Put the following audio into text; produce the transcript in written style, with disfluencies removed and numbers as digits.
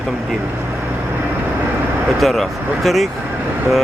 Там 9. Это раз. Во-вторых,